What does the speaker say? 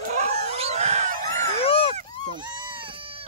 चल।